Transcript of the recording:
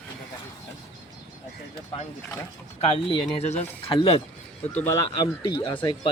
असं ह्याचं पान दिसतं, काढली आणि ह्याचं जर खाल्लं तर तुम्हाला आमटी असा एक.